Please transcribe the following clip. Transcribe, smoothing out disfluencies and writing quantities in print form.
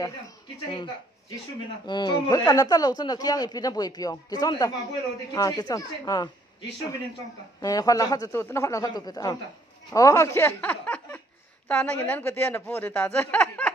Kicha hi ta. Jesu mina. Hoi ka na ta lou chu na kiang ipi na boipi ong. Kichom ta. Kichom. Jesu minin chom ta. Khut lang khat chu tu, na khut lang khat tu pe ta. Okay. Ta nangin nan ko tia na pu de ta chu.